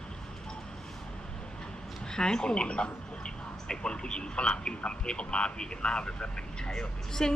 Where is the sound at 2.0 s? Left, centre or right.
Left.